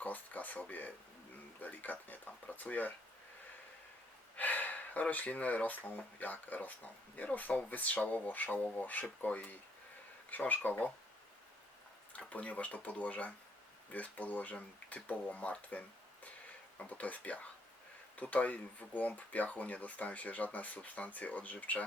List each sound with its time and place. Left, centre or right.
0.0 s speech: left
4.4 s speech: left
12.1 s speech: left